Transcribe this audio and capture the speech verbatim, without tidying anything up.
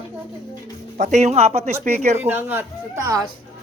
Pati yung apat na speaker ko. Inangat sa taas.